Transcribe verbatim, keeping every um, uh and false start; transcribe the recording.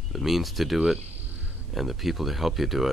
the means to do it, and the people to help you do it.